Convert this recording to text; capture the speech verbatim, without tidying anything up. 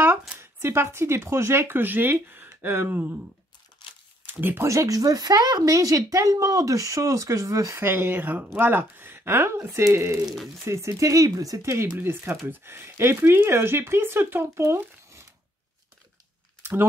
C'est parti des projets que j'ai, euh, des projets que je veux faire, mais j'ai tellement de choses que je veux faire. Voilà, hein, c'est terrible, c'est terrible les scrapeuses. Et puis, euh, j'ai pris ce tampon. Donc,